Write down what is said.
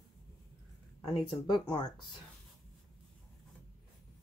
I need some bookmarks.